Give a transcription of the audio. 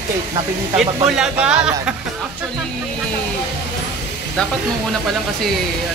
Napilitan magpalit ng pangalan. Actually, dapat nung una pa lang kasi.